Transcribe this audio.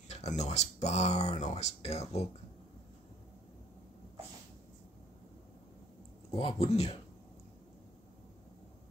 A nice bar, a nice outlook. Why wouldn't you?